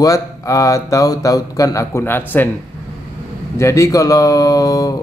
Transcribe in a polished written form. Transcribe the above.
Buat atau tautkan akun AdSense. Jadi kalau